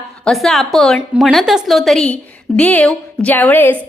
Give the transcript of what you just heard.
असं आपण म्हणत असलो तरी देव ज्यावेळेस